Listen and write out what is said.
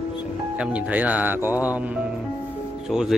Em nhìn thấy là có chỗ dưới.